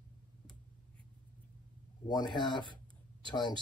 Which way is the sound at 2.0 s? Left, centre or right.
Centre.